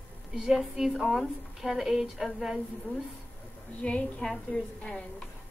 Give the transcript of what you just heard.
J'ai 6 ans. Quel âge avez-vous? J'ai 14 ans.